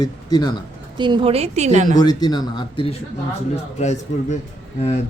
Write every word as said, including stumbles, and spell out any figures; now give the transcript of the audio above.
তিন আনা। তিন ভরি তিন আনা। তিন ভরি তিন আনা, আটত্রিশ উনচল্লিশ, প্রাইস পড়বে। আহ,